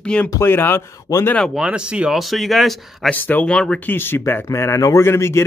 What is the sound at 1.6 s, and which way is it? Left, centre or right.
Speech, right.